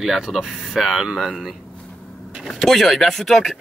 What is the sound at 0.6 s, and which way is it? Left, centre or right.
Speech, centre.